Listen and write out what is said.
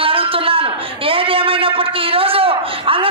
అడుగుతున్నాను. ఏది ఏమైనప్పటికీ ఈరోజు.